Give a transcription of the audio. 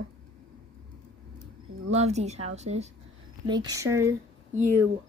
I love these houses. Make sure you